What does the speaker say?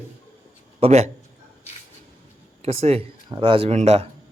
बब्या, कसं आहे राजबिंडा?